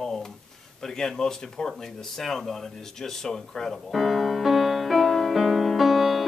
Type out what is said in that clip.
Home. But again, most importantly, the sound on it is just so incredible.